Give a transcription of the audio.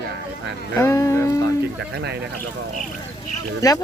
ยายพันธุ์เริ่มตอนกิ่งจากข้างในนะครับ แล้วก็ออกมาเดี๋ยว แล้ว